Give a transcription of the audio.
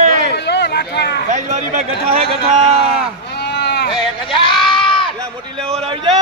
Size વાળી ભાઈ ગઠા હે ગઠા. મોટી લેવર આવી જાય.